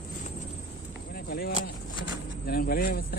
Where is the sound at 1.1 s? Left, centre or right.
Left.